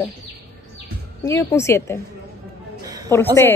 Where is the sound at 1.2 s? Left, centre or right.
Centre.